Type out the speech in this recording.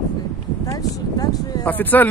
Дальше, также Официально.